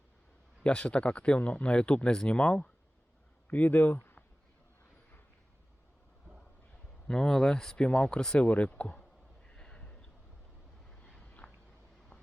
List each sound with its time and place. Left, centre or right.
0.6 s speech: centre
7.1 s speech: centre
9.5 s a sound: centre